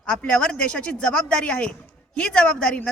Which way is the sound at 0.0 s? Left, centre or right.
Centre.